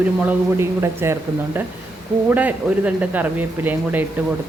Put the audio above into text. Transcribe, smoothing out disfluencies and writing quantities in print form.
കുരുമുളക് പൊടിയും കൂടെ ചേർക്കുന്നുണ്ട്. കൂടെ ഒരു തണ്ട് കറിവേപ്പിലയും കൂടെ ഇട്ട് കൊടുത്ത്.